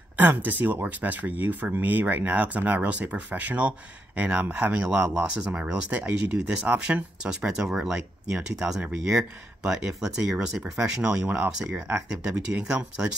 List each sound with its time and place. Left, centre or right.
0.2 s speech: right